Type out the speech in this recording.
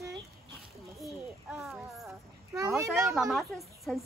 一二。好，所以妈妈是城市。